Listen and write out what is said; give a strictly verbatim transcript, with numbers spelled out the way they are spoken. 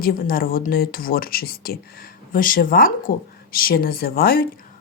Народної творчості. Вишиванку ще називають